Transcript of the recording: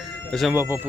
Żebym.